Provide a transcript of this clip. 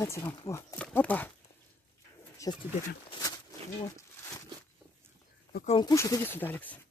Вам. О, опа. Сейчас тебе там. Вот. Пока он кушает, иди сюда, Алекс.